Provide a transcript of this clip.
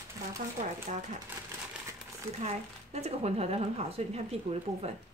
把它翻过来给大家看，撕开。那这个混合的很好，所以你看屁股的部分。